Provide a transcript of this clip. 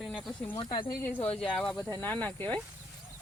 એને પછી મોટા થઈ જશે. હજી આવા બધા નાના કહેવાય.